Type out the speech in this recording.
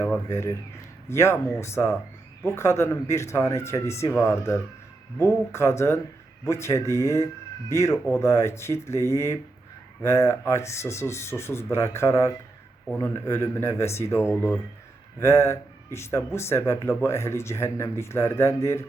Cevap verir. Ya Musa, bu kadının bir tane kedisi vardır. Bu kadın bu kediyi bir odaya kilitleyip ve aç susuz susuz bırakarak onun ölümüne vesile olur. Ve işte bu sebeple bu ehli cehennemliklerdendir.